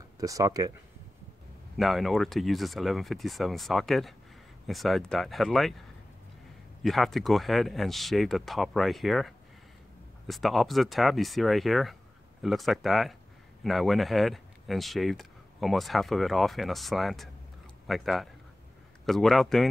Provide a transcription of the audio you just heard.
the socket. Now, in order to use this 1157 socket inside that headlight, you have to go ahead and shave the top right here. It's the opposite tab you see right here. It looks like that. And I went ahead and shaved almost half of it off in a slant like that. Because without doing